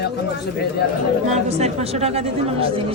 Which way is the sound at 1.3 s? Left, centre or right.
Centre.